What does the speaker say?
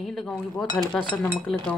नहीं लगाऊंगी, बहुत हल्का सा नमक लगाऊंगी।